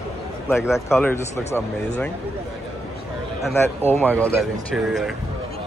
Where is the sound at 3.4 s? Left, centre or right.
Centre.